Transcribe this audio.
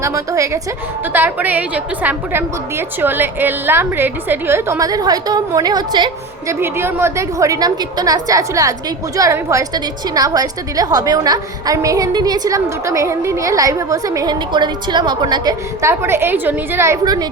মতো হয়ে গেছে। তো তারপরে এই যে একটু শ্যাম্পু ট্যাম্পু দিয়ে চলে এলাম রেডি সেডি হয়ে। তোমাদের হয়তো মনে হচ্ছে যে ভিডিওর মধ্যে হরিনাম কীর্তন আসছে, আসলে আজকেই পুজো আর আমি ভয়েসটা দিচ্ছি না, ভয়েসটা দিলে হবেও না। আর মেহেন্দি নিয়েছিলাম, দুটো মেহেন্দি নিয়ে লাইভে বসে মেহেন্দি করে দিচ্ছিলাম অপর্ণাকে। তারপরে এই যে নিজের আইব্রো।